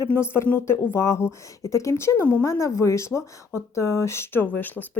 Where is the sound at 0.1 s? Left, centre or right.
Left.